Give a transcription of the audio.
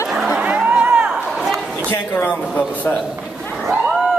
You can't go wrong with Boba Fett.